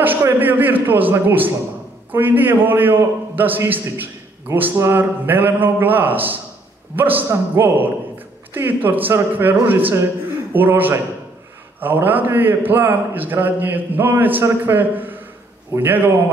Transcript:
Draško je bio virtuoz na guslama, koji nije volio da se ističe, guslar melemnog glasa, vrstan govornik, ktitor crkve Ružice u Rožanju, a uradio je plan izgradnje nove crkve u njegovom.